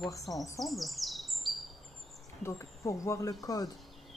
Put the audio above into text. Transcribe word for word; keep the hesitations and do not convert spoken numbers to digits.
Voir ça ensemble. Donc pour voir le code.